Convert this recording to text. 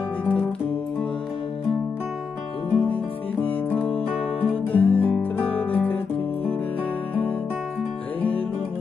Vita tua, un infinito dentro le creature, e l'uomo.